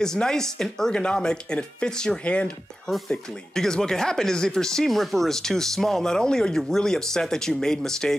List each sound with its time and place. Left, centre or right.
0.0 s speech: centre
3.1 s speech: centre